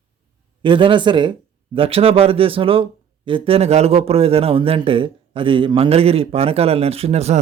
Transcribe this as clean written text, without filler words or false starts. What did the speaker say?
ఏదైనా సరే దక్షిణ భారతదేశంలో ఎత్తైన గాలిగోపురం ఏదైనా ఉందంటే అది మంగళగిరి పానకాల లక్ష్మీనరసింహ.